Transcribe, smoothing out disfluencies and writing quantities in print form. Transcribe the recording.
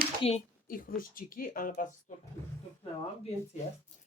I chruściki, ale was sturchnęłam, więc jest.